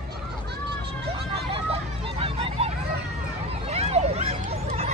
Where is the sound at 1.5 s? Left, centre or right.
Centre.